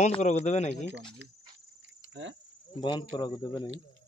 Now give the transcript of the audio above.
ବନ୍ଦ କରିବାକୁ ଦେବେ ନାଇଁ କି? ବନ୍ଦ କରିବାକୁ ଦେବେ ନାଇଁ।